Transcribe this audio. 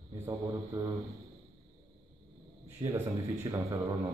Mi s-au părut și ele sunt dificile în felul lor.